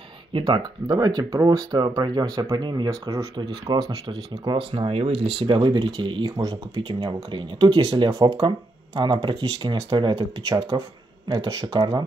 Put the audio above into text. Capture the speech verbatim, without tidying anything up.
Итак, давайте просто пройдемся по ним, я скажу, что здесь классно, что здесь не классно, и вы для себя выберете, их можно купить у меня в Украине. Тут есть олеофобка, она практически не оставляет отпечатков, это шикарно.